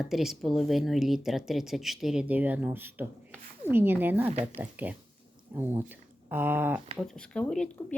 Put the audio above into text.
3,5 літра 34,90. Мені не треба таке. От. А от сковорідку б я.